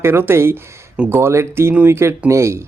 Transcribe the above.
পেরোতেই গলের 3 wicket নেই।